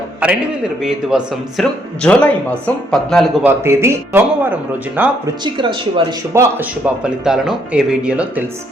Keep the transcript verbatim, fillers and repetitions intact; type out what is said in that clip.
రెండు వేల ఇరవై ఐదవ సంవత్సరం జూలై మాసం పద్నాలుగవ తేదీ సోమవారం రోజున వృశ్చిక రాశి వారి శుభ అశుభ ఫలితాలను ఈ వీడియోలో తెలుసు.